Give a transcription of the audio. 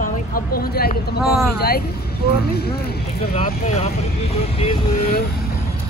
अब पहुंच जाएगी तो हाँ। जाएगी। रात में यहाँ पर भी जो तेज।